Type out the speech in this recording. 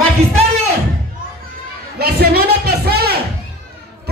Magisterio, la semana pasada.